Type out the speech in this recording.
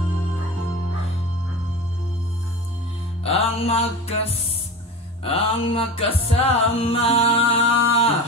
Ang makasama.